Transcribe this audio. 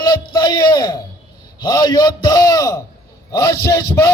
नाहीये. हा योद्धा आशिष.